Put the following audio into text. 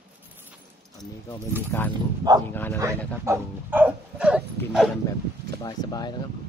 ตอนนี้ก็ไม่มีการมีงานอะไรนะครับอยู่ กินกันแบบสบายๆนะครับ